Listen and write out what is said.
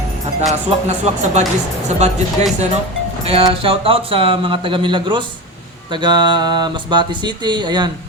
At swak na swak sa budget guys, ano. Kaya shout out sa mga taga Milagros, taga Masbate City, ayan.